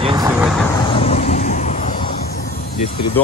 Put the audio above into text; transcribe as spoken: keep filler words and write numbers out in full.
День сегодня. Здесь три дома.